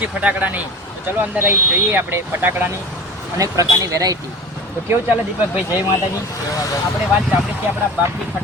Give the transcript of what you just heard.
ફટાકડાની. તો ચલો અંદર આવી જોઈએ આપણે ફટાકડાની અનેક પ્રકારની વેરાયટી. તો કેવું ચાલે દીપકભાઈ? જય માતાજી. આપણે વાત આપણે છે આપણા બાપજી.